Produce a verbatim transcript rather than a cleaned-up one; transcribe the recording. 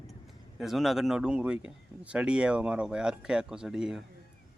કે જુનાગઢનો ડુંગર હોય કે ચડી આવ્યો મારો ભાઈ, આખે આખો ચડી આવ્યો.